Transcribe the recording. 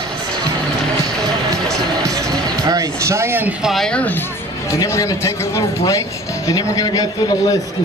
All right, Cheyenne Fire, and then we're going to take a little break, and then we're going to go through the list.